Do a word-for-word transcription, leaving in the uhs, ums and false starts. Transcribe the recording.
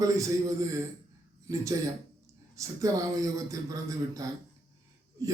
செய்வது நிச்சயம். சித்த நாம யோகத்தில் பிறந்து விட்டால்.